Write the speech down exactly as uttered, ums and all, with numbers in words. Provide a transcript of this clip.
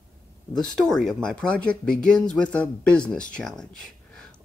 The story of my project begins with a business challenge.